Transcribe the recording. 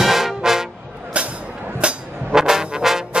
(no speech)